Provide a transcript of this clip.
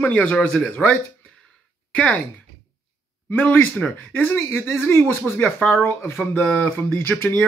Many years as it is, right? Kang, Middle Easterner. Isn't he was supposed to be a pharaoh from the Egyptian year?